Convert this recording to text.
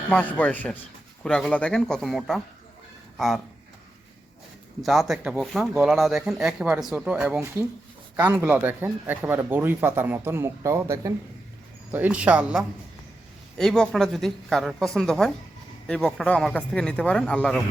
মাস বয়সের। খুরাগুলো দেখেন কত মোটা, আর জাত একটা বকনা। গলাটা দেখেন একেবারে ছোট এবং কি কানগুলো দেখেন একেবারে বড়ই পাতার মতন, মুখটাও দেখেন। তো ইনশাআল্লাহ এই বকনাটা যদি কারোর পছন্দ হয়, এই বকনাটাও আমার কাছ থেকে নিতে পারেন। আল্লাহর।